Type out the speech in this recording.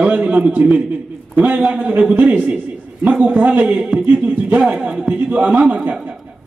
Riwaayada Imaamu Tirmidi, Imaam Axmed waxay ku daraysay markuu ka hadlayay tajidu tujaahaka ama tajidu amaamaka.